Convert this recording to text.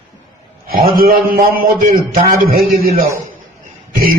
হযরত মোহাম্মদের দাঁত ভেঙে দিল।